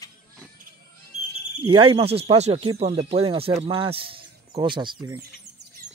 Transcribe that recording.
Y hay más espacio aquí donde pueden hacer más cosas, miren.